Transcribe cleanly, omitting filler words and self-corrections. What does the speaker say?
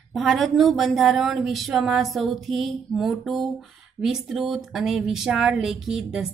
ભારતનું બંધારણ વિશ્વમાં સૌથી મોટું, વિસ્તૃત અને વિશાળ લેખિત.